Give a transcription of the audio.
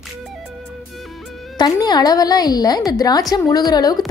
தண்ணி அளவெல்லாம் இல்லை, இந்த திராட்சை முழுகிற அளவுக்கு.